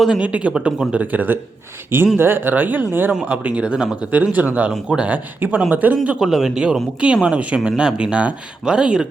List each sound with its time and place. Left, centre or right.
0.2 s speech: centre
6.1 s speech: centre